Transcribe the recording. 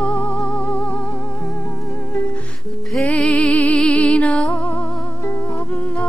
The pain of love.